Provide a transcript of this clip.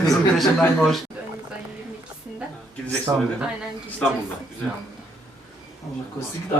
Kızın peşinden koş. Önümüz ayın 22'sinde. Gideceksin İstanbul'da. Aynen gideceğiz. İstanbul'da. Güzel. Allah korusun.